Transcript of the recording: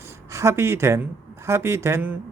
합의된.